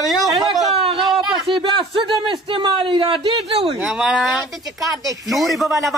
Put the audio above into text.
هلکه هغه ورپسې بیا سوډم استعمالوي، دا دې ته وایي. مړه. د چې کار دی. نورې به ولا.